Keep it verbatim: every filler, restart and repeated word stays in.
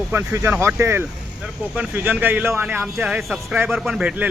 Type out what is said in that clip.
Konkan fusion hotel. तर Konkan fusion का इलो आणि आमचे हे सबस्क्रायबर पण भेटलेले.